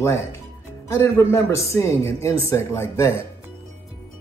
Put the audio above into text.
Black. I didn't remember seeing an insect like that.